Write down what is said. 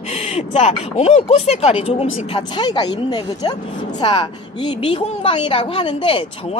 자, 어머, 꽃 색깔이 조금씩 다 차이가 있네, 그죠? 자, 이 미공방이라고 하는데 정화.